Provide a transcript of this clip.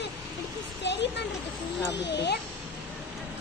எடுத்து சரி பண்ணுறதுக்குள்ளேயே.